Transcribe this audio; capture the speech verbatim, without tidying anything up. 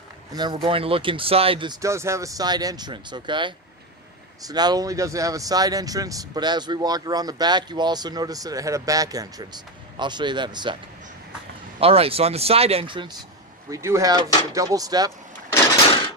And then we're going to look inside. This does have a side entrance, okay? So not only does it have a side entrance, but as we walked around the back, you also notice that it had a back entrance. I'll show you that in a sec. All right, so on the side entrance, we do have the double step.